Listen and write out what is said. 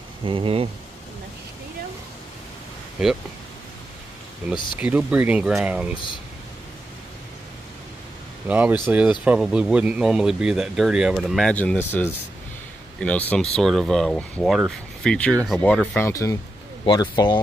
Mm-hmm. The mosquito? Yep. The mosquito breeding grounds. And obviously this probably wouldn't normally be that dirty. I would imagine this is, you know, some sort of a water feature, a water fountain, waterfall.